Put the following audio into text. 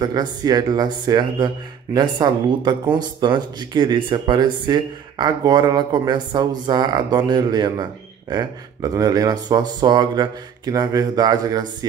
A Graciele Lacerda, nessa luta constante de querer se aparecer, agora ela começa a usar a Dona Helena, né? Da Dona Helena, sua sogra, que na verdade a Graciele